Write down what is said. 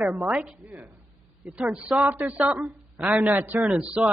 Mike? Yeah. You turned soft or something? I'm not turning soft.